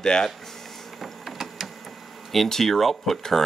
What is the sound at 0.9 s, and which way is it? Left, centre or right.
Printer, centre.